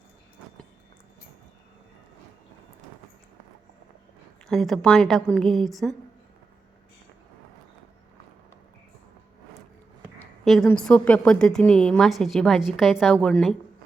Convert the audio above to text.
आणि इथं पाणी टाकून घ्यायचं. एकदम सोप्या पद्धतीने माशाची भाजी, काहीच अवघड नाही.